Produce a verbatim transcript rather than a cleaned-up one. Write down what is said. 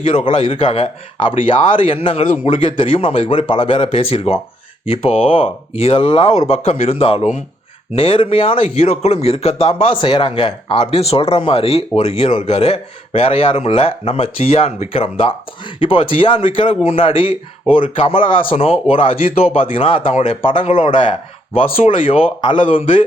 ஹீரோக்கெல்லாம் இருக்காங்க. அப்படி யார் என்னங்கிறது உங்களுக்கே தெரியும். நம்ம இதுக்கு முன்னாடி பல பேரை பேசியிருக்கோம். இப்போது இதெல்லாம் ஒரு பக்கம் இருந்தாலும் நேர்மையான ஹீரோக்களும் இருக்கத்தாம்பா செய்கிறாங்க அப்படின்னு சொல்கிற மாதிரி ஒரு ஹீரோ இருக்கார். வேற யாரும் இல்லை, நம்ம சியான் விக்ரம் தான். இப்போ சியான் விக்ரம்க்கு முன்னாடி ஒரு கமலஹாசனோ ஒரு அஜித்தோ பார்த்தீங்கன்னா தங்களுடைய படங்களோட வசூலையோ அல்லது வந்து